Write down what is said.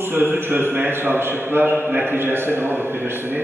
Sözü çözməyə çalışıblar, nəticəsi nə olub bilirsiniz?